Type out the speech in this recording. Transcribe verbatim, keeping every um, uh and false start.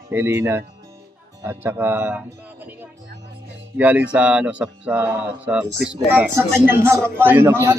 Kay Elena at saka galing sa ano sa sa sa Facebook na. Sa kanyang harapan So yun ang mga.